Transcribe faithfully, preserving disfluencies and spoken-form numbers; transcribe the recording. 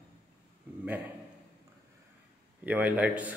मैं। ये हमारी लाइट्स।